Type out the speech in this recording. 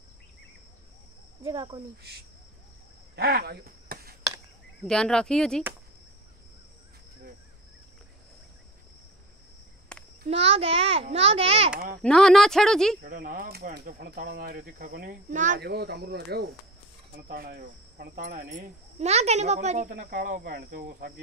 जगह को नहीं। ध्यान रखियो जी। नाग है, नाग है। ना ना छेड़ो जी। छेड़ो ना, बहन तो फणताड़ा ना रे दिखा कोनी। ना। जाओ तमरू ना जाओ। फणताड़ा यो, फणताड़ा नहीं। नाग है ना पापा जी। इतना काला बहन तो वो सागी।